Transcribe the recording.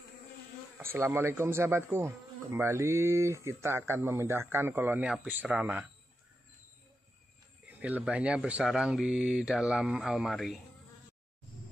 Assalamualaikum sahabatku. Kembali kita akan memindahkan koloni Apis cerana. Ini lebahnya bersarang di dalam almari.